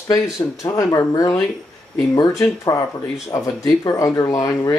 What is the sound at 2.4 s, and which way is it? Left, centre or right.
Speech, left.